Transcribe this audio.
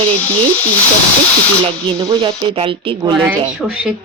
দিয়ে 3-4টে সিটি লাগিয়ে নেবো যাতে ডালটি গলে যায়। সর্ষের।